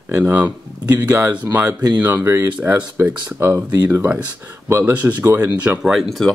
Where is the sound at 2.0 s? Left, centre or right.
Right.